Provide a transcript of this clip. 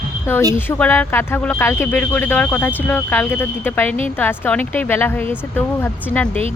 তো হিসু করার কাঁথাগুলো কালকে বের করে দেওয়ার কথা ছিল, কালকে তো দিতে পারিনি, তো আজকে অনেকটাই বেলা হয়ে গেছে, তবু ভাবছি না দেই।